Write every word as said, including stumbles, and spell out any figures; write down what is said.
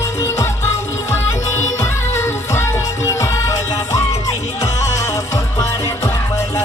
मला.